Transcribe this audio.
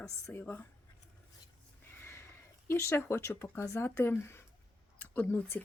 Красива. І ще хочу показати одну цікаву.